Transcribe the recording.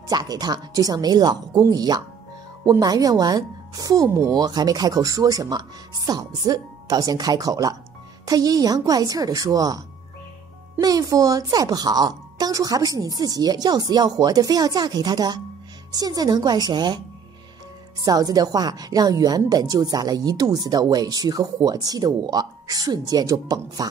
嫁给他就像没老公一样。我埋怨完，父母还没开口说什么，嫂子倒先开口了。她阴阳怪气地说：“妹夫再不好，当初还不是你自己要死要活的非要嫁给他的，现在能怪谁？”嫂子的话让原本就攒了一肚子的委屈和火气的我瞬间就迸发。